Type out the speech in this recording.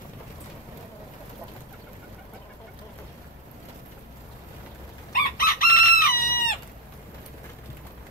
(no speech)